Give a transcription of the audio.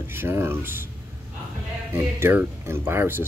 Germs and dirt and viruses.